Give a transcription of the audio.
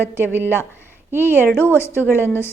ಅಗತ್ಯವಿಲ್ಲ. ಈ ಎರಡೂ ವಸ್ತುಗಳನ್ನು.